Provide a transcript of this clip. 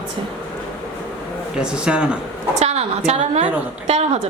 আছে। এটা আছে 4 আনা। 4 আনা, 4 আনা। 13,000 টাকা। 13,000।